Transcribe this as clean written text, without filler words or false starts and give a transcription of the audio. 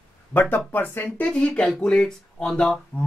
But the percentage he calculates on the